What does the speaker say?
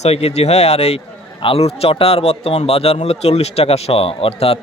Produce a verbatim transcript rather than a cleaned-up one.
ছয় কেজি হয়। আর এই আলুর চটার বর্তমান বাজার মূল্য চল্লিশ টাকা শ, অর্থাৎ।